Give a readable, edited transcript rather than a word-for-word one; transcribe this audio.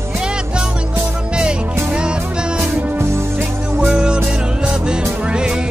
Yeah, darling, gonna make it happen. Take the world in a loving embrace.